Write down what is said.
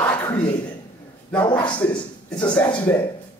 I created. Now watch this. It's a statue that.